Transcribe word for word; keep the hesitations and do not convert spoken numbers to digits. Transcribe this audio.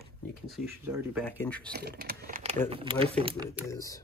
You can see she's already back interested. And my favorite is